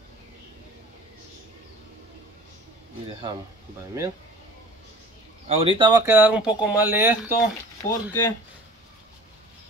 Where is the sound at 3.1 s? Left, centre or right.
Centre.